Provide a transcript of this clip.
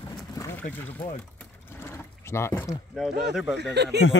I don't think there's a plug. There's not. No, the other boat doesn't have a plug.